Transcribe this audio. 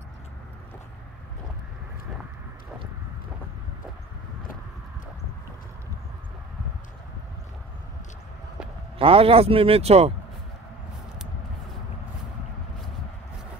Kažas mi, Mičo.